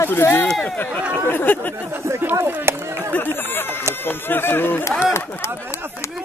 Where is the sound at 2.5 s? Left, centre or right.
Right.